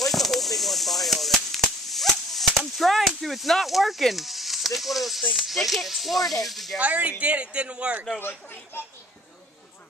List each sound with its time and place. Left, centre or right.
0.0 s firecracker: centre
6.8 s a man's voice: right
8.2 s speech: left